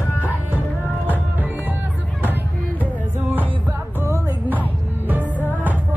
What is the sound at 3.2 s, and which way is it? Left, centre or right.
Music, right.